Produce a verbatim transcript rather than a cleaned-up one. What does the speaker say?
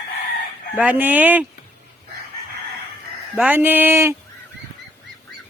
Bani! Bani!